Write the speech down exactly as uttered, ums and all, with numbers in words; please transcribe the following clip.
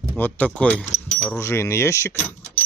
Вот такой оружейный ящик.